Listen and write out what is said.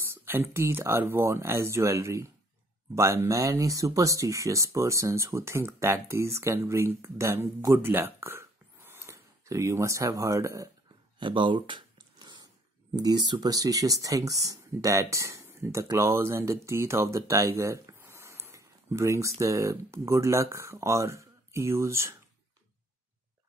And teeth are worn as jewelry by many superstitious persons who think that these can bring them good luck. So you must have heard about these superstitious things, that the claws and the teeth of the tiger brings the good luck or used.